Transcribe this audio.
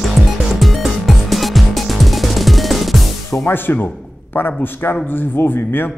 Sou mais Tinoco. Para buscar o desenvolvimento